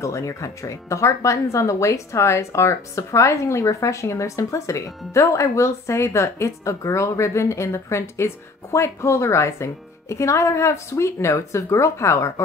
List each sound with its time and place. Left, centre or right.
0.0 s speech: left